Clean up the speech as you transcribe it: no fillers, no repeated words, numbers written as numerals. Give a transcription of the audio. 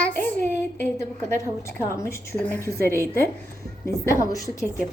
Evet, evde bu kadar havuç kalmış, çürümek üzereydi. Biz de havuçlu kek yapacağız.